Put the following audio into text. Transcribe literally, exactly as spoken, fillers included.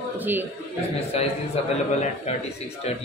जी। इसमें sizes available हैं thirty six, thirty.